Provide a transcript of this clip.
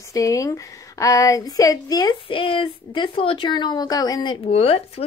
So this little journal will go in the, whoops,